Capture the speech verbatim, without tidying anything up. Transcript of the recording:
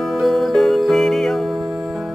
Dan video.